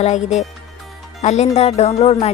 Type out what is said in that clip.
ಅಲ್ಲಿಂದ ಡೌನ್ಲೋಡ್ ಮಾಡಿ.